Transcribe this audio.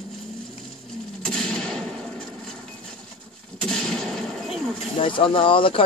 Nice on all the